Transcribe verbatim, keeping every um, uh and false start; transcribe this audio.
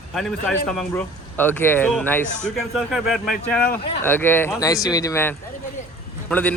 My name is Ayush Tamang, bro. Okay, nice. You can subscribe at my channel. Okay, nice to meet, man. നമ്മളിതിന്റെ.